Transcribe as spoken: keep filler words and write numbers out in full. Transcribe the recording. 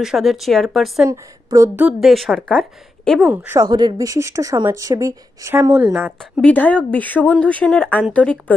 পরিষদের চেয়ারপারসন প্রদ্যুৎ দে সরকার এবং শহরের বিশিষ্ট সমাজসেবী শ্যামল নাথ। বিধায়ক বিশ্ববন্ধু সেনের আন্তরিক।